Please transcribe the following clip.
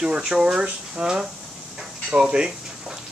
Do her chores, huh? Kobe.